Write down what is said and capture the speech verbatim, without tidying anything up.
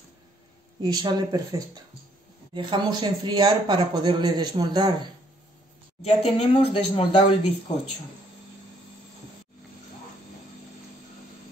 Y sale perfecto. Dejamos enfriar para poderle desmoldar. Ya tenemos desmoldado el bizcocho.